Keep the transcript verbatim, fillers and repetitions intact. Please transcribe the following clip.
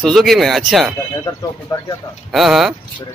Suzuki में, अच्छा। इधर चौक उतर गया था। हाँ हाँ। फिर।